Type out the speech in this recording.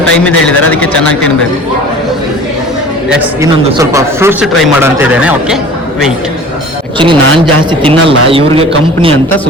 Time ಇದೆ ಹೇಳಿದ್ದಾರೆ, ಅದಕ್ಕೆ ಚೆನ್ನಾಗಿ ತಿನ್ಬೇಕು. ಎಸ್, ಇನ್ನೊಂದು ಸ್ವಲ್ಪ ಫ್ರೂಟ್ಸ್ ಟ್ರೈ ಮಾಡೋ ಅಂತ ಇದ್ದೇನೆ. Okay, weight. Actually ನಾನು ಜಾಸ್ತಿ ತಿನ್ನಲ್ಲ, ಇವ್ರಿಗೆ ಕಂಪ್ನಿ ಅಂತ.